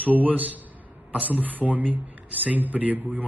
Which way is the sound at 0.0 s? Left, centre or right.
Right.